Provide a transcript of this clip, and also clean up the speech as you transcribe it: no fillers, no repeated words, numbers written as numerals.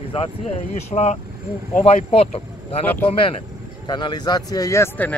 Kanalizacija je išla u ovaj potok, da napomenem. Kanalizacija jeste